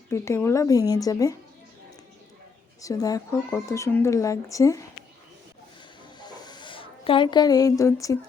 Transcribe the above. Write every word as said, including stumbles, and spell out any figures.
পিঠেগুলো ভেঙে যাবে। সো দেখো কত সুন্দর লাগছে। কার কার এই দুধ।